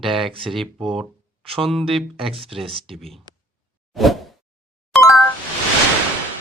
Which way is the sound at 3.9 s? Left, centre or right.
Centre.